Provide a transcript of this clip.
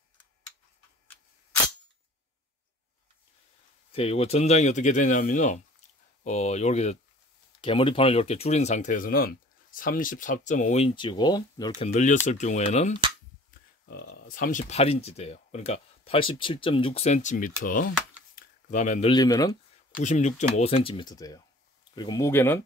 이거 전장이 어떻게 되냐면요. 요렇게 개머리판을 이렇게 줄인 상태에서는 34.5인치고 이렇게 늘렸을 경우에는 38인치 돼요. 그러니까 87.6cm, 그 다음에 늘리면은 96.5cm 돼요. 그리고 무게는